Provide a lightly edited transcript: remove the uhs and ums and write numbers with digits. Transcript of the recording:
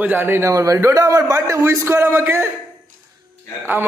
ও জানেই না আমার বাড়ি। ডোডো, আমার বার্থডে উইশ কর আমাকে।